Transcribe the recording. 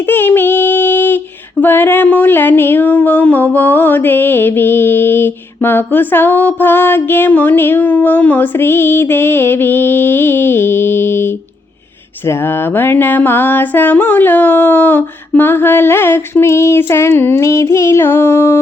వరముల నివ్వుము ఓ దేవి, మాకు సౌభాగ్యము నివ్వుము శ్రీదేవి. శ్రావణ మాసములో మహాలక్ష్మి సన్నిధిలో.